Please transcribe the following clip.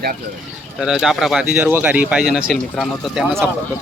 तर जाफराबादी जर वगारी पाहिजे नसेल मित्रांनो, तर त्यांना संपर्क.